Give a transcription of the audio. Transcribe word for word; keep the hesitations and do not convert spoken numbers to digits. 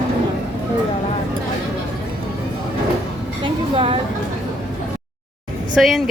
Thank you guys. So, ayan.